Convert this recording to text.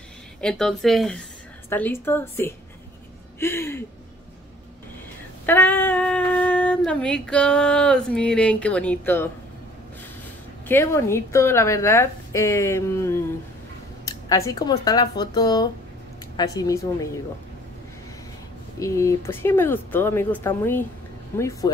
Entonces, ¿están listos? Sí. ¡Tarán, amigos! Miren qué bonito. Qué bonito, la verdad. Así como está la foto, así mismo me llegó. Y pues sí, me gustó, amigos. Está muy, muy fuerte.